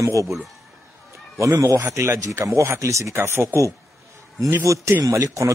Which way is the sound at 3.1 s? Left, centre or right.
Right.